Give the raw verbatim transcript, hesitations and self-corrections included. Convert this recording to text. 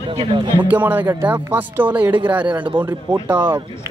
முக்கியமான விக்கெட்டை ஃபர்ஸ்ட் ஓவரில் எடுக்கிறாரு. ரெண்டு பவுண்டரி போட்டா.